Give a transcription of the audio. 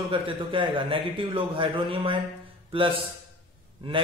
करते तो क्या आएगा, negative log hydronium ion plus।